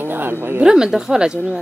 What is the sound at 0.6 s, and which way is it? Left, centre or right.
Speech, centre.